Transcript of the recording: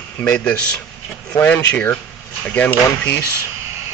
Made this flange here, again one piece.